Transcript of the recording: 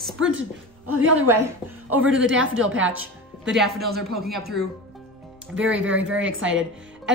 Sprinted the other way over to the daffodil patch. The daffodils are poking up through. Very, very, very excited.